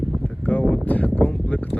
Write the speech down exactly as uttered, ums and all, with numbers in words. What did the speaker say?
Така от комплектація.